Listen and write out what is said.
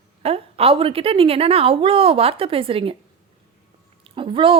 அவர்கிட்ட நீங்கள் என்னென்னா அவ்வளோ வார்த்தை பேசுகிறீங்க, அவ்வளோ.